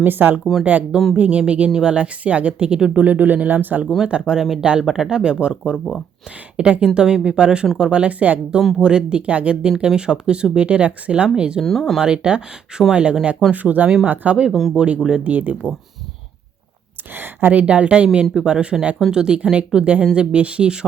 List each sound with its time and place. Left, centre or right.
0.0 s a woman's voice: right
0.6 s speech: right
2.9 s a man's voice: right
4.0 s speech: right
8.2 s speech: right
8.8 s speech: right
11.6 s speech: centre
11.9 s speech: right
13.5 s speech: right
14.5 s speech: centre
14.9 s speech: centre
15.2 s a man's voice: right
17.1 s a woman's voice: right
17.5 s speech: right